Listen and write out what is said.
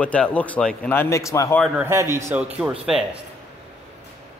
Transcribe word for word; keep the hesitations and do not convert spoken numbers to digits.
What that looks like. And I mix my hardener heavy so it cures fast.